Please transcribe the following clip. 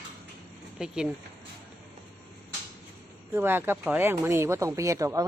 ไปกิน คือว่ากับข้าวแลงมื้อนี้บ่ต้องไปเฮ็ดดอกเอา